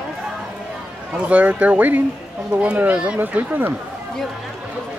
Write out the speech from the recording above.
I was there waiting. I was the one that, let's wait for them. Yep.